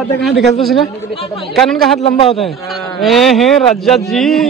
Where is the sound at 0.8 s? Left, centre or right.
Centre.